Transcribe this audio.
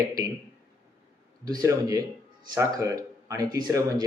Pectin, दुसरं म्हणजे साखर आणि तिसरं म्हणजे.